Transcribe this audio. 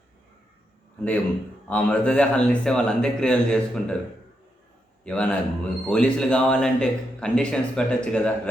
అంటే ఆ మృతదేహాలను ఇస్తే వాళ్ళు అంత్యక్రియలు చేసుకుంటారు. ఏమైనా పోలీసులు కావాలంటే కండిషన్స్ పెట్టచ్చు కదా.